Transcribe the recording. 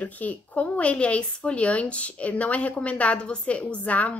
Que como ele é esfoliante, não é recomendado você usar.